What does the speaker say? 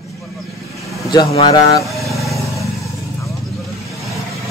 जो हमारा।